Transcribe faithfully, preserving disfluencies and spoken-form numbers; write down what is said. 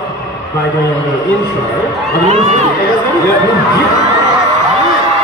By doing a little intro. Are you guys ready? Yeah. Yeah.